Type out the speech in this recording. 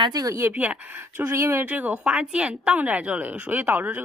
这个叶片就是因为这个花键荡在这里，所以导致这个。